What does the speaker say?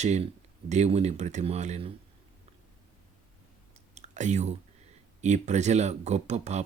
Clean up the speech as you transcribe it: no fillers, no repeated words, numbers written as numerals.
దేవుని బ్రతిమాలెను. అయ్యో, ఈ ప్రజల గొప్ప పాప.